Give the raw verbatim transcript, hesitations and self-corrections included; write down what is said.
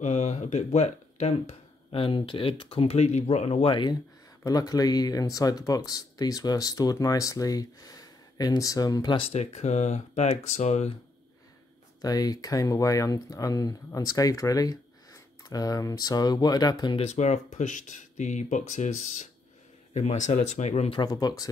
uh, a bit wet, damp, and it completely rotten away. But luckily inside the box these were stored nicely in some plastic uh, bags, so they came away un, un, unscathed really. Um, so what had happened is where I've pushed the boxes in my cellar to make room for other boxes,